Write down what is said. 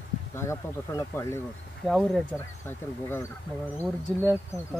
ನಾಗಪ್ಪ ಬಸವಣ್ಣಪ್ಪ ಹಳ್ಳಿಗೌಡ. ಯಾವ ಊರು ಅಜ್ಜಾರ? ಸಾಕಿನ ಭೋಗಾವರಿ. ಊರು ಜಿಲ್ಲೆ?